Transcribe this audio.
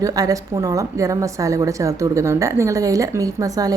ഒരു അര സ്പൂണോളം ഗരം മസാല കൂടെ ചേർത്ത് കൊടുക്കുന്നുണ്ട്. നിങ്ങളുടെ കയ്യിൽ മീറ്റ് മസാല.